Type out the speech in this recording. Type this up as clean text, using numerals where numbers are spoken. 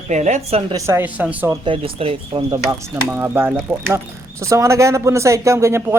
Pellets, unresized, unsorted, straight from the box na mga bala po, no? So sa mga naghahanap po ng side cam, ganyan po.